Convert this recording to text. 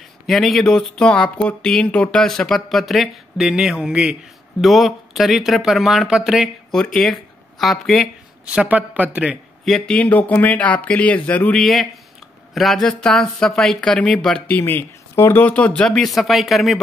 यानी कि दोस्तों आपको 3 टोटल शपथ पत्र देने होंगे, 2 चरित्र प्रमाण पत्र और 1 आपके शपथ पत्र। ये 3 डॉक्यूमेंट आपके लिए ज़रूरी है राजस्थान सफाई कर्मी भर्ती में। और दोस्तों जब भी सफाई कर्मी